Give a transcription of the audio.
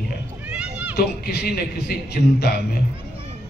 है। तुम किसी न किसी चिंता में।